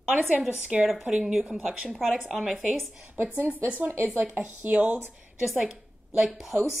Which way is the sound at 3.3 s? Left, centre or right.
Right.